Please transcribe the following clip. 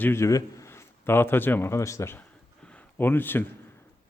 Civcivi dağıtacağım arkadaşlar. Onun için.